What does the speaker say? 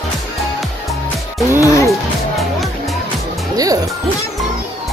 Ooh. Yeah.